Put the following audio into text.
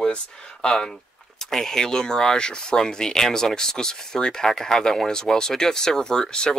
Was a Halo Mirage from the Amazon exclusive 3-pack. I have that one as well. So I do have several